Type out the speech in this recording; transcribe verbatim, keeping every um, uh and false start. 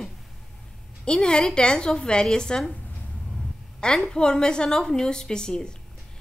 Inheritance of variation and formation of new species.